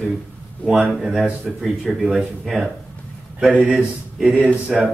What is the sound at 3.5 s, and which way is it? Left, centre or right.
Speech, centre.